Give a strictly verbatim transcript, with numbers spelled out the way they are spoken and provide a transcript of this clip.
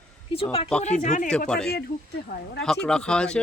কিছু পাখি ওরা জানে পাখি ঢুকতে পারে। কোথা দিয়ে ঢুকতে হয়, ওরা ঠিক ফাঁক রাখা আছে। ঢুকে পড়ে।